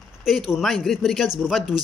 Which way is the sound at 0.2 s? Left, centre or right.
Centre.